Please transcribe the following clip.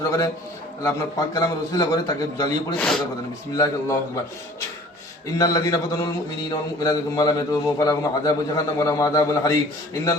করে আল্লাহ আপনার পাক কালামের ওসিলা করে তাকে জ্বালিয়ে পড়ে ছাড় প্রদান। বিসমিল্লাহ, আল্লাহু আকবার। ইন্নাল্লাযীনা ফাতানুল মুমিনিনা ওয়াল মুমিনাতি সুম্মা লাম ইয়াতুবু ফালাহুম আযাবু জাহান্নাম ওয়া লাহুম আযাবুল হারিক। ইন্নাল।